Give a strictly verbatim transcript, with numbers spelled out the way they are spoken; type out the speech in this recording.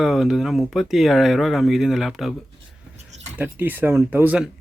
வந்ததுன்னா முப்பத்தி ஏழாயிரரூவா காமிக்குது இந்த laptop, thirty seven thousand.